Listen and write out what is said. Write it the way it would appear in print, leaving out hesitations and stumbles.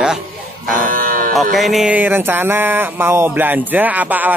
Ya. Oke, ini rencana mau belanja apa?